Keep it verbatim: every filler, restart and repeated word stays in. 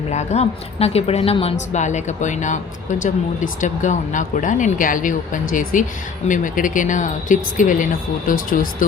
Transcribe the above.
లాగా నాకు ఎప్పుడైనా మనసు బాగాలేకపోయినా, కొంచెం మూడ్ డిస్టర్బ్గా ఉన్నా కూడా నేను గ్యాలరీ ఓపెన్ చేసి మేము ఎక్కడికైనా ట్రిప్స్కి వెళ్ళిన ఫొటోస్ చూస్తూ.